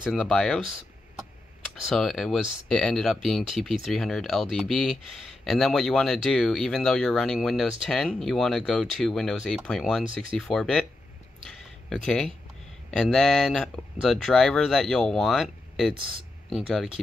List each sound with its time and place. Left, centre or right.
0.0 s speech: centre
1.9 s speech: centre
11.9 s speech: centre